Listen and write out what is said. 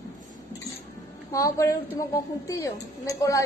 Vamos por el último conjuntillo. Me cola.